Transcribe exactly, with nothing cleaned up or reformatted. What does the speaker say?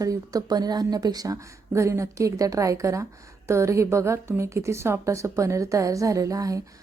युक्त पनीर आणण्यापेक्षा घरी नक्की एकदा ट्राय करा. तर हे बघा तुम्ही, किती सॉफ्ट असं पनीर तयार झालेलं आहे.